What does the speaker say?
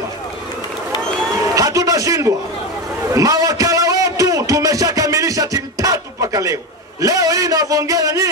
Hatutashindwa. Mawakala wetu tumeshakamilisha timu tatu mpaka leo. Leo hii ninavyoongea na nyinyi.